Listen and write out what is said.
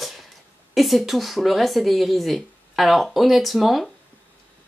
Et c'est tout, le reste c'est des irisés. Alors honnêtement,